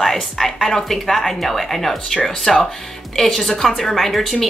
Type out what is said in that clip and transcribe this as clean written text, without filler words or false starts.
I don't think that, I know it. I know it's true. So it's just a constant reminder to me.